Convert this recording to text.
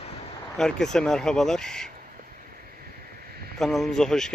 Herkese merhabalar. Kanalımıza hoş